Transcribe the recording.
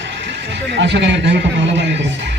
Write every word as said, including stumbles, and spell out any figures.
ಆಶಾಕಾರ್ಯರು ದಯವಿಟ್ಟು ಮೊದಲ.